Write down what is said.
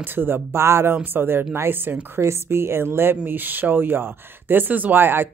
To the bottom so they're nice and crispy. And let me show y'all. This is why I